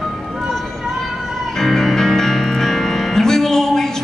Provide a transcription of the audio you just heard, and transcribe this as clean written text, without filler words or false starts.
And we will always.